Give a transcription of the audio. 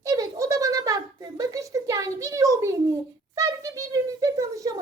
Evet, o da bana baktı. Bakıştık yani, biliyor beni. Sadece birbirimizle tanışamadık.